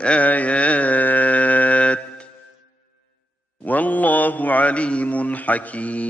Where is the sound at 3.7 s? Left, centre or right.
Left.